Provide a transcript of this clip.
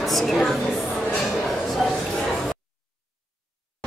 Secure.